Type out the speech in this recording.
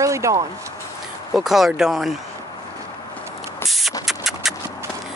Early Dawn. We'll call her Dawn.